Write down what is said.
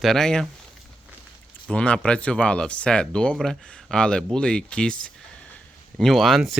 Батарея. Вона працювала все добре, але були якісь нюанси.